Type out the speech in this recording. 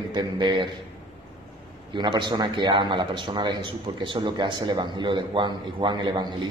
Entender. Y una persona que ama a la persona de Jesús, porque eso es lo que hace el Evangelio de Juan y Juan el Evangelista.